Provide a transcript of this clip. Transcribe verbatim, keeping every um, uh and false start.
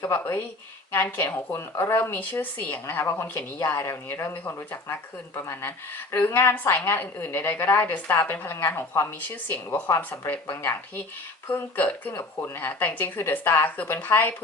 ก็แบบเอ้ย งานเขียนของคุณเริ่มมีชื่อเสียงนะคะบางคนเขียนนิยายอะไรแบบนี้เริ่มมีคนรู้จักมากขึ้นประมาณนั้น หรืองานสายงานอื่นๆใดๆก็ได้ The Star เป็นพลังงานของความมีชื่อเสียงหรือว่าความสำเร็จบางอย่างที่เพิ่งเกิดขึ้นกับคุณนะคะแต่จริงๆคือ The Star คือเป็นไพ่